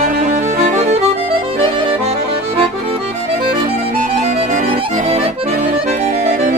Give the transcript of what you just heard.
(no speech)